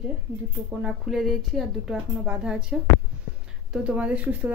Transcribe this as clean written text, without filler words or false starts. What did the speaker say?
দুটো কোনা খুলে দিয়েছি আর দুটো এখনও বাঁধা আছে। তো তোমাদের সুস্থ।